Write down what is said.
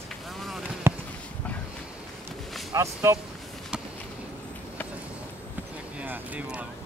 A stop. Pěkně, ty vole.